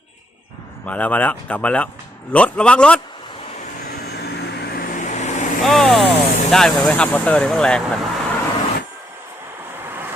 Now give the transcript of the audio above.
มาแล้วมาแล้วกลับมาแล้ว รถระวังรถ โอ้ ได้เหมือนกันเว้ย hub motor เนี่ยก็แรงมัน